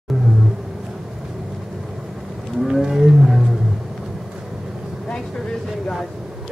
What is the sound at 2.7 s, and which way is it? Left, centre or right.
Whale vocalization, centre.